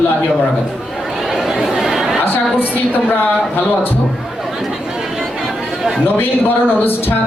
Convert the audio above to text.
আশা করছি তোমরা ভালো আছো। নবীন বরণ অনুষ্ঠান।